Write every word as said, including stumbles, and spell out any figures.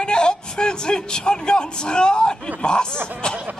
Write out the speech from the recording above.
Äpfel sind schon ganz reif. Was?